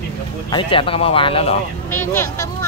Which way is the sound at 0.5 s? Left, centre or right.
Centre.